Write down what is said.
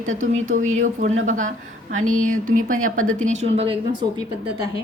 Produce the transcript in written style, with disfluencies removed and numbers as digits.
तर तुम्ही तो व्हिडिओ पूर्ण बघा आणि तुम्ही पण या पद्धतीने शिवून बघा, एकदम सोपी पद्धत आहे.